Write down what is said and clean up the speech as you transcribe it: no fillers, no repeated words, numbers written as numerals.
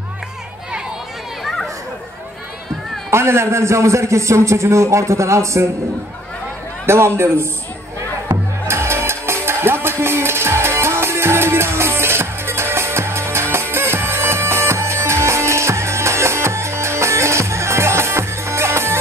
Annelerden ricamız herkes çoluk çocuğunu ortadan alsın. Devam diyoruz. Yap bakayım. Kaldır elleri biraz.